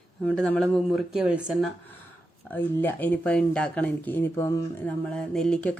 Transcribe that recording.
അതുകൊണ്ട് നമ്മൾ മുറുക്കിയ വെളിച്ചെണ്ണ ഇല്ല, ഇനിയിപ്പോൾ ഉണ്ടാക്കണം എനിക്ക്. ഇനിയിപ്പം നമ്മളെ നെല്ലിക്കൊക്കെ.